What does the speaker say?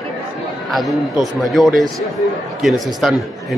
Adultos mayores, quienes están en